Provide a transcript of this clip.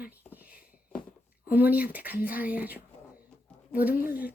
어머니한테 감사해야죠. 모든 분들.